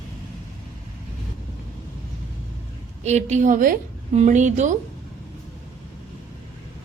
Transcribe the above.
এটি হবে মৃদু।